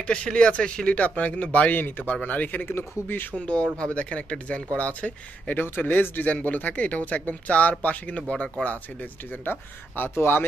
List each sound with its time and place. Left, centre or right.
0.0 s speech: left
3.3 s speech: left
9.4 s speech: left